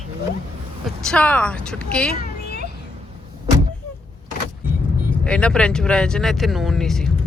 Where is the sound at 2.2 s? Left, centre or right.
Left.